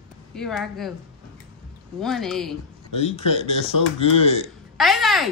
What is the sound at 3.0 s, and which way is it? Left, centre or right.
Speech, centre.